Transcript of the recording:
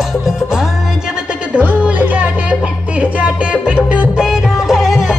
हाँ, जब तक धूल चाटे मिट्टी चाटे बिट्टू तेरा है।